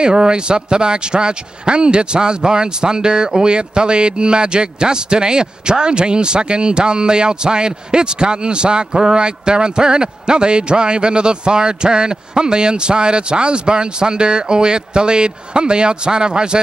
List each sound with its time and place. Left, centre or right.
0.0 s a man's voice: right